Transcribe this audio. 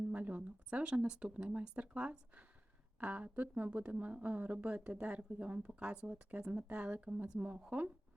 Малюнок. Це вже наступний майстер-клас. Тут ми будемо робити дерево, я вам показувала таке з метеликами, з мохом.